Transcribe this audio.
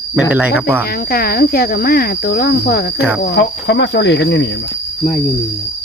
ไม่เป็นไรครับพ่อ บ่เป็นหยังค่ะตั้งเทียกับมาตัวร่องพ่อก็เคยออก เขามาโซเลกันอยู่นี่บ่ มาอยู่นี่นะ